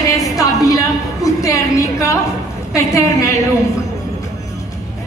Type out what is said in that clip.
Stabilă, puternică, pe termen lung.